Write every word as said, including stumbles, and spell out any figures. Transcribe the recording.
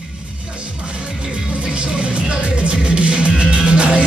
Кошмарных усеченных столетий.